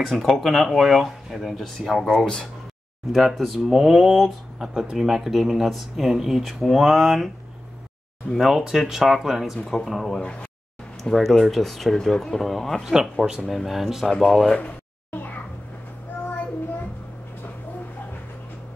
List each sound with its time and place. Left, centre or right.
0.0 s speech: centre
3.1 s speech: centre
8.4 s speech: centre
9.7 s speech: centre
15.0 s a sound: left